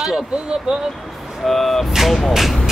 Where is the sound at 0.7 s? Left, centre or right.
Right.